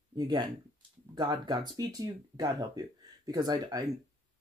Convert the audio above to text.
Again, Godspeed to you, God help you. Because I